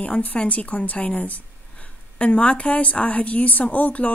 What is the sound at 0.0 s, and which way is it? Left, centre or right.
Speech, left.